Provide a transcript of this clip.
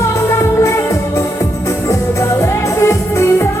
Далеко, у далеких світах.